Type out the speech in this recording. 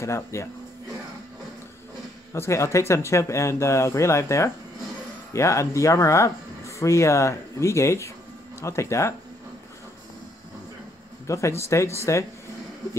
Get out, yeah. Okay, I'll take some chip and Gray Life there. Yeah, and the armor up. Free V-Gauge. I'll take that. Okay, just stay, just stay.